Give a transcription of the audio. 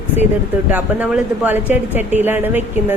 ചെയ്തെടുത്തു കേട്ടോ. അപ്പം നമ്മൾ ഇതുപോലെ ചെടിച്ചട്ടിയിലാണ് വെക്കുന്നത്.